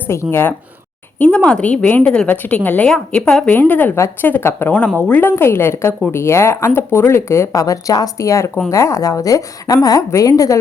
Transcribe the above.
செய்யுங்க. இந்த மாதிரி வேண்டுதல் வச்சுட்டீங்க இல்லையா? இப்போ வேண்டுதல் வச்சதுக்கப்புறம் நம்ம உள்ளங்கையில் இருக்கக்கூடிய அந்த பொருளுக்கு பவர் ஜாஸ்தியாக இருக்குங்க. அதாவது நம்ம வேண்டுதல்.